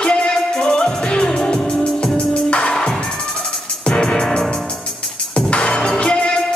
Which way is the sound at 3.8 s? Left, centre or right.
Left.